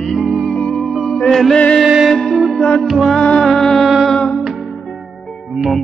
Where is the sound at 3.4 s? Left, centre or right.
Centre.